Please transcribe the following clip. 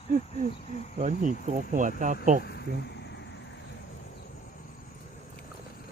ก้อนหินโกกหัวเจ้าปกอยู่